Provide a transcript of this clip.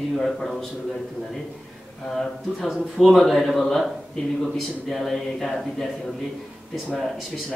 त्रिवीबाट पढाउन सुरु गरेको हुनाले 2004मा गएर बल्ल त्रिवीको विश्वविद्यालयका विद्यार्थीहरूले त्यसमा स्पेसलाइज।